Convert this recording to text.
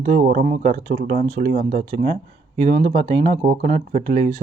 வந்து உரமும் கரைச்சி விடலான்னு சொல்லி வந்தாச்சுங்க. இது வந்து பார்த்திங்கன்னா கோகோனட் ஃபெர்டிலைசர்.